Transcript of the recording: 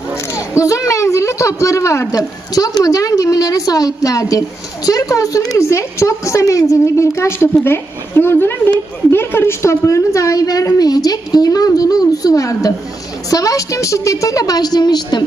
Uzun menzilli topları vardı. Çok modern gemilere sahiplerdi. Türk ulusunun ise çok kısa menzilli birkaç topu ve yurdunun bir karış toprağını dahi veremeyecek iman dolu ulusu vardı. Savaş tüm şiddetiyle başlamıştı.